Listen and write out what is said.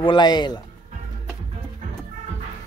Bolaela.